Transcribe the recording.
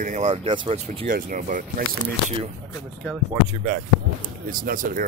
Getting a lot of death threats, but you guys know about it. Nice to meet you. Okay, Mr. Kelly. Watch your back. It's nuts out here.